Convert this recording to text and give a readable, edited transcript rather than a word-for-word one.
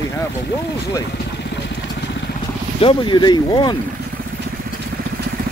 We have a Wolseley WD1.